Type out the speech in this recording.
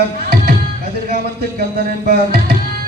கதிர்காமத்து கந்தன் என்பார்.